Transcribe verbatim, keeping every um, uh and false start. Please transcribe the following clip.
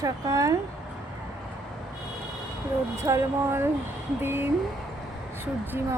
সকাল, রোদ ঝলমল দিন, সূর্যি।